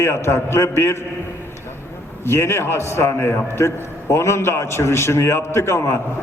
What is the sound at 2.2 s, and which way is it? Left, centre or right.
A man's voice, left.